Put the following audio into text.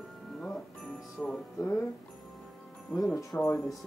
That inside there. We're going to try this.